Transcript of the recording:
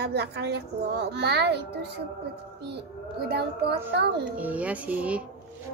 Belakangnya Kloma itu seperti udang potong. Iya sih.